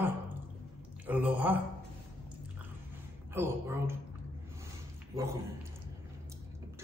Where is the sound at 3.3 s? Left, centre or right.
Centre.